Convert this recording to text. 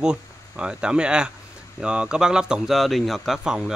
Đấy, 80A. Các bác lắp tổng gia đình hoặc các phòng.